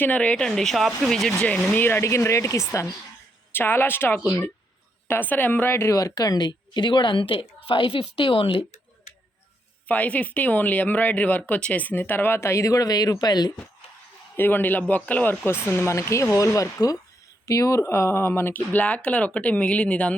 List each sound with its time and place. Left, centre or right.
0.0 s speech: centre
1.7 s speech: left
3.5 s a woman's voice: left
9.9 s speech: centre; by 13.5 s left
14.3 s speech: left